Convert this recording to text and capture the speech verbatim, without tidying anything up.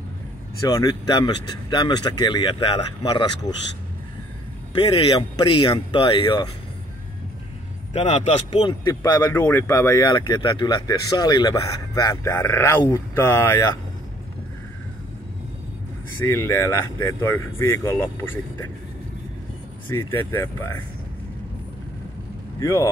Se on nyt tämmöstä, tämmöstä keliä täällä marraskuussa. Perjan perjantai, joo. Tänään on taas punttipäivä duunipäivän jälkeen. Täytyy lähteä salille vähän vääntää rautaa ja silleen lähtee toi viikonloppu sitten siitä eteenpäin. Joo.